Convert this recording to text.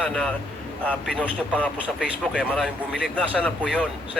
Na pinost nyo pa nga po sa Facebook, kaya maraming bumilib. Nasaan na po yon? Sa